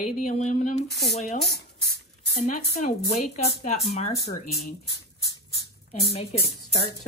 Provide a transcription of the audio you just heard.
The aluminum foil, and that's going to wake up that marker ink and make it start to